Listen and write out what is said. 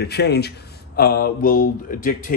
To change will dictate.